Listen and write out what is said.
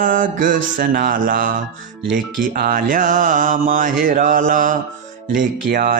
ग सणाला, लेकी आल्या माहेराला, लेकी.